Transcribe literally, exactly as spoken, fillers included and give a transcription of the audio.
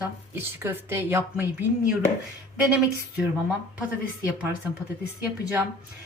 İçli köfte yapmayı bilmiyorum. Denemek istiyorum ama patatesli yaparsam patatesli yapacağım.